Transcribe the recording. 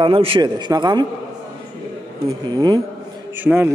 Ushlaydi. Shunaqami? Tushunarli.